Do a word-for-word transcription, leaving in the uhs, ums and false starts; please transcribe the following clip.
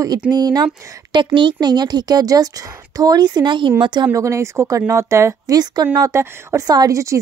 इतनी ना टेक्निक नहीं है, ठीक है, जस्ट थोड़ी सी ना हिम्मत से हम लोगों ने इसको करना होता है, विस्क करना होता है और सारी जो चीज़।